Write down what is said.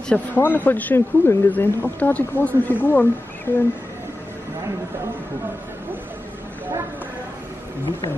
Ich habe vorne voll die schönen Kugeln gesehen. Auch da die großen Figuren. Schön.